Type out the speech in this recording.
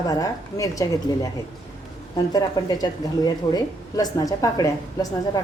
12 मिरच्या घेतलेल्या आहेत. नंतर आपण त्याच्यात घालूया थोडे लसणाच्या पाकळ्या. लसणाच्या.